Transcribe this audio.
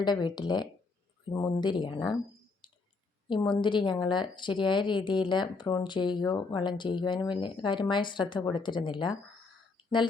വീട്ടിലെ മുന്തിരിയാണ്. ഈ മുന്തിരി ഞങ്ങൾ ശരിയായ രീതിയിൽ പ്രൂൺ ചെയ്യുകയോ വളം ചെയ്യുകയോ അതിന് വലിയ കാര്യമായ ശ്രദ്ധ കൊടുത്തിരുന്നില്ല. എന്നാൽ.